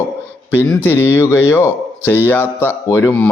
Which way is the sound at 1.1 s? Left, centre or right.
Left.